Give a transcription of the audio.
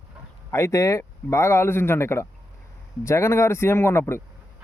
అయితే బాగా ఆలోచించండి, ఇక్కడ జగన్ గారు సీఎంగా ఉన్నప్పుడు.